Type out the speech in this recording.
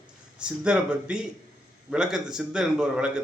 சித்தரை பற்றி விளக்கத்தை, சித்தர் என்பவர் விளக்கத்தை.